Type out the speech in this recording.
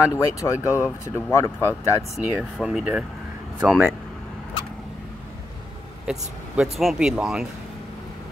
To wait till I go over to the water park that's near for me to film it. It won't be long.